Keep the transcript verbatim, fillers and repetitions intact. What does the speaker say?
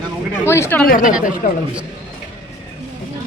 മോൻ ഇഷ്ടമുള്ളത് എടുത്തോ. ഇഷ്ടമുള്ളത്.